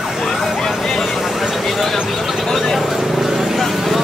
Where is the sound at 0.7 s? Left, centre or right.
Centre.